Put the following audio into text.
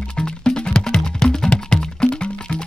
(no speech)